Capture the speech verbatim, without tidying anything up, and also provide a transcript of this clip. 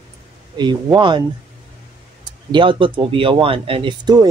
a one, the output will be a one, and if two